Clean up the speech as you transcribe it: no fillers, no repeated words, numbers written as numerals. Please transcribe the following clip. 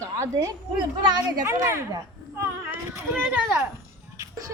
তোরা আগে যা, তোরা আগে যা।